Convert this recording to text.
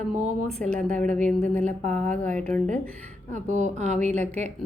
മോമോസ് എല്ലാം എന്താ ഇവിടെ വെന്ത് നല്ല പാകമായിട്ടുണ്ട്. അപ്പോൾ ആവിയിലൊക്കെ.